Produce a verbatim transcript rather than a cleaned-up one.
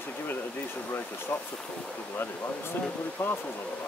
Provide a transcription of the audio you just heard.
Giving it a decent break of stops to pull, people anyway. Sticking bloody parcels on the back.